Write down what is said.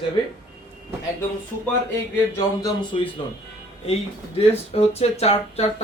যাবে। একদম super A grade Zamzam Swiss lawn. এই ড্রেস হচ্ছে চারটা।